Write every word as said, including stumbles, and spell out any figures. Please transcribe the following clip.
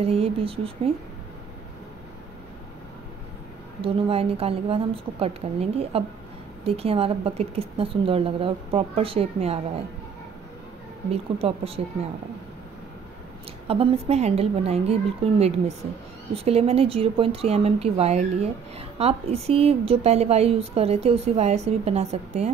रहिए बीच बीच में। दोनों वायर निकालने के बाद हम उसको कट कर लेंगे। अब देखिए हमारा बकेट कितना सुंदर लग रहा है और प्रॉपर शेप में आ रहा है, बिल्कुल प्रॉपर शेप में आ रहा है। अब हम इसमें हैंडल बनाएंगे बिल्कुल मिड में से। उसके लिए मैंने zero point three M M की वायर ली है। आप इसी जो पहले वायर यूज़ कर रहे थे उसी वायर से भी बना सकते हैं।